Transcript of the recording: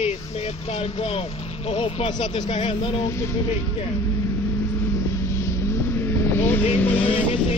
Med ett varv kvar och hoppas att det ska hända någonting för Micke. Tord Tingvall har ju ingenting.